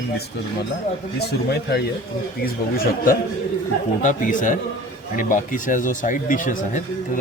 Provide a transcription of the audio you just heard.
दिसतो तुम्हाला. ही सुरमई थाळी आहे, तुम्ही पीस बघू शकता, खूप मोठा पीस आहे. आणि बाकीच्या जो साईड डिशेस आहेत.